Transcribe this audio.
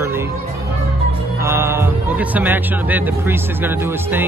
Early. We'll get some action in a bit. The priest is going to do his thing.